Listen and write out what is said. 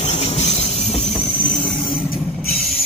(no speech)